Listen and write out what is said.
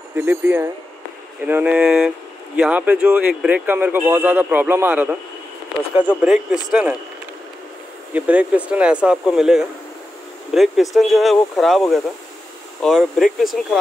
दिलीप भी हैं, इन्होंने यहाँ पे जो एक ब्रेक का मेरे को बहुत ज़्यादा प्रॉब्लम आ रहा था, तो उसका जो ब्रेक पिस्टन है, ये ब्रेक पिस्टन ऐसा आपको मिलेगा। ब्रेक पिस्टन जो है वो ख़राब हो गया था और ब्रेक पिस्टन ख़राब।